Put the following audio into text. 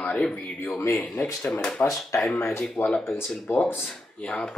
हमारे वीडियो में। नेक्स्ट है मेरे पास टाइम मैजिक वाला पेंसिल बॉक्स। यहाँ।